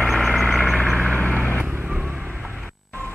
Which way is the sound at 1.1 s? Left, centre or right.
Left.